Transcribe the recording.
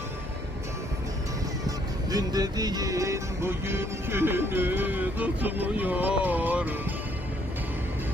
Dün dediğin bugünkünü tutmuyor.